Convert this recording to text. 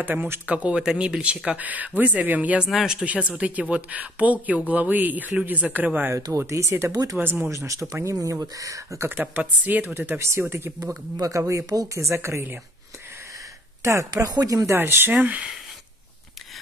Может, какого-то мебельщика вызовем. Я знаю, что сейчас вот эти вот полки угловые, их люди закрывают. Вот, если это будет возможно, чтобы они мне вот как-то под цвет вот это все, вот эти боковые полки закрыли. Так, проходим дальше.